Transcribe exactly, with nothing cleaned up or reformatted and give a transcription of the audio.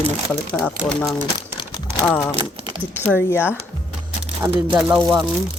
Nagpalit na ako ng um, chichirya. And then dalawang.